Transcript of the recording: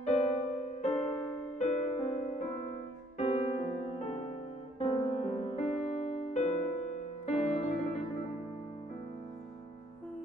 (no speech)